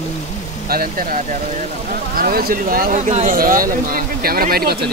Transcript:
అదంతే అది 60,000. 60 కెమెరా బయటకు వస్తుంది.